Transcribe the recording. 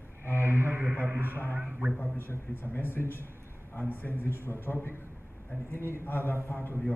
You have your publisher. Your publisher creates a message and sends it to a topic, and any other part of your